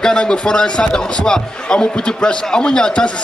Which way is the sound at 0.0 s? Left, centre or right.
Centre.